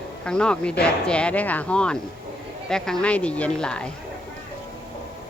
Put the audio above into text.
ข้างนอกนี่แดดแจ๋เด้อค่ะฮ้อน แต่ข้างในนี่เย็นหลาย